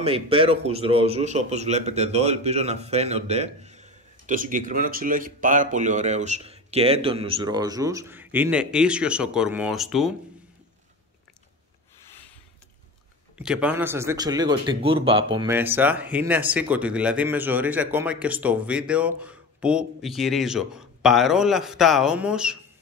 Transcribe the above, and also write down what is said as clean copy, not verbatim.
Με υπέροχους ρόζους, όπως βλέπετε εδώ, ελπίζω να φαίνονται. Το συγκεκριμένο ξύλο έχει πάρα πολύ ωραίους και έντονους ρόζους. Είναι ίσιος ο κορμός του. Και πάω να σας δείξω λίγο την κούρμπα από μέσα. Είναι ασήκωτη, δηλαδή με ζορίζει ακόμα και στο βίντεο που γυρίζω. Παρόλα αυτά όμως,